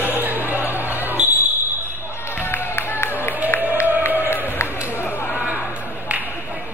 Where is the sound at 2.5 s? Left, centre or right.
Left.